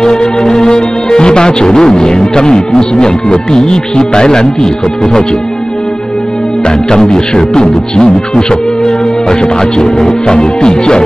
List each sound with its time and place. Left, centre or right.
0.0 s speech: left
6.6 s speech: left